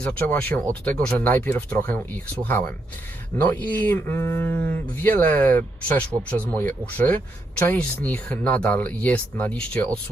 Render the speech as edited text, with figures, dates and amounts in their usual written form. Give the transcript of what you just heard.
Zaczęła się od tego, że najpierw trochę ich słuchałem. No i wiele przeszło przez moje uszy. Część z nich nadal jest na liście.